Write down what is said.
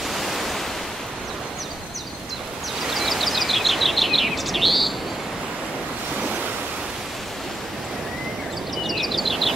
(no speech)